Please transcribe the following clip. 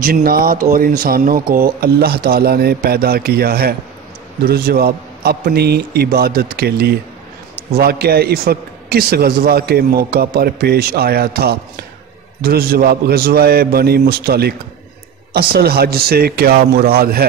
जिन्नात और इंसानों को अल्लाह ताला ने पैदा किया है। दुरुस्त जवाब, अपनी इबादत के लिए। वाक़या इफ़्क किस ग़ज़वा के मौका पर पेश आया था? दुरुस्त जवाब, ग़ज़वा बनी मुस्तलिक। असल हज से क्या मुराद है?